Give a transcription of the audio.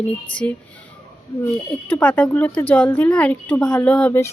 নিচ্ছি। একটু পাতাগুলোতে জল দিলে আর একটু ভালো হবে।